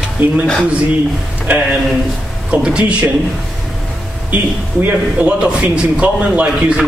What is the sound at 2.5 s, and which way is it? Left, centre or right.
Speech, centre.